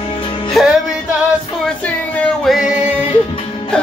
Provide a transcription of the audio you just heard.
Heavy thoughts forcing their way.